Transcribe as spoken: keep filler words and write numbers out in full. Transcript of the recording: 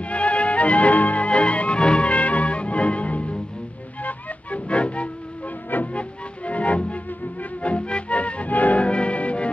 (no speech)